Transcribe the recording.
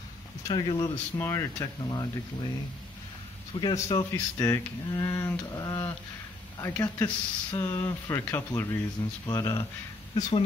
Let's try to get a little bit smarter technologically. So we got a selfie stick, and I got this for a couple of reasons, but this one